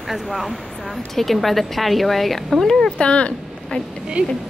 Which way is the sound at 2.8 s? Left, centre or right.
Left.